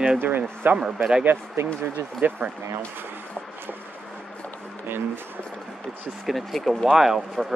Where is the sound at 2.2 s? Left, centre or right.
Right.